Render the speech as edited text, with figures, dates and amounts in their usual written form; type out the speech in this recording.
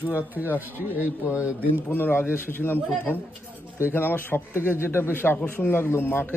চূড়ার থেকে আসছি, এই দিন 15 আগে এসেছিলাম প্রথম। তো এখানে আমার সব থেকে যেটা বেশি আকর্ষণ লাগলো, মাকে।